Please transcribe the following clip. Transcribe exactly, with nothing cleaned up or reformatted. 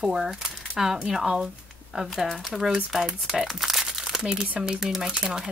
For, uh, you know, all of the, the rosebuds, but maybe somebody's new to my channel.